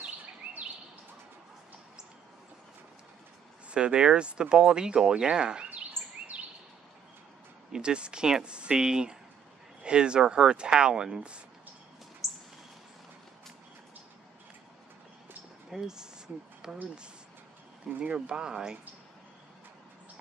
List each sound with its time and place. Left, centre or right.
0.4 s bird: right
3.7 s speech: right
6.0 s a sound: right
7.7 s speech: right
12.2 s a sound: centre
15.7 s speech: centre
18.1 s speech: right